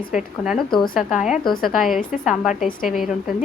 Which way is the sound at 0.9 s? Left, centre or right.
Centre.